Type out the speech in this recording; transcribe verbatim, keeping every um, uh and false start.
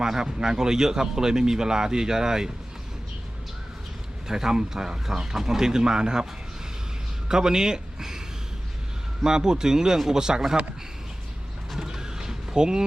มาครับ งานก็เลยเยอะครับ ก็เลยไม่มีเวลาที่จะได้ ถ่ายทำถ่ายถ่ายทำคอนเทนต์ขึ้นมานะครับ ครับวันนี้ มาพูดถึงเรื่องอุปสรรคนะครับ ผม